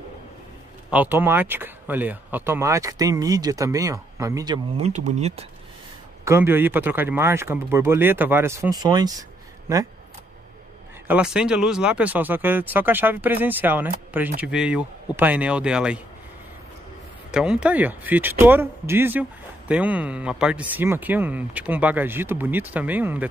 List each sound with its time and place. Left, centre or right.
0.8 s speech: centre
4.7 s speech: right
6.2 s speech: centre
11.1 s speech: centre
17.3 s speech: centre